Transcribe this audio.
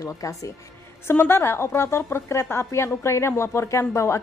Lokasi. Sementara operator perkeretaapian Ukraina melaporkan bahwa